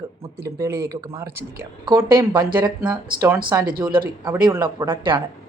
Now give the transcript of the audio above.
മുത്തിലും പേളിലേക്കൊക്കെ മാറി ചിന്തിക്കാം. Kottayam Pancharatna stones and jewellery, അവിടെയുള്ള പ്രൊഡക്റ്റാണ്.